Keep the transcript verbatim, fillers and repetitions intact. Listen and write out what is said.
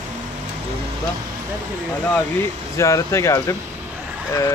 Yanımda Ali abi ziyarete geldim. Ee,